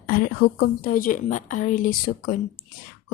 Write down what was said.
Hukum tajwid mad arid lisukun.